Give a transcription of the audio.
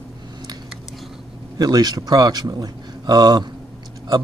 At least approximately.